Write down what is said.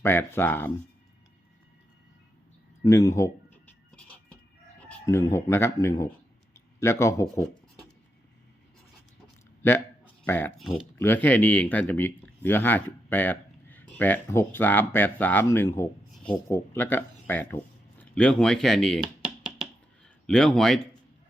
83 16 16นะครับ16แล้วก็66และ86เหลือแค่นี้เองท่านจะมีเหลือ5 8 8 6 3 8 3 1 6 6 6แล้วก็86เหลือหวยแค่นี้เอง เหลือหวย